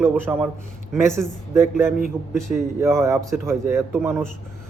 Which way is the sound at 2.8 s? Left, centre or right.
Centre.